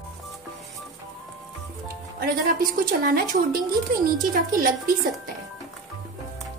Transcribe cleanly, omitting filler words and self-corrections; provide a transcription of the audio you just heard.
और अगर आप इसको चलाना छोड़ देंगी तो ये नीचे जाके लग भी सकता है।